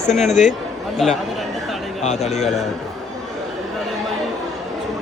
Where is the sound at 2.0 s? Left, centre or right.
Left.